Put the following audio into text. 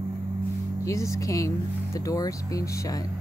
Jesus came, the doors being shut.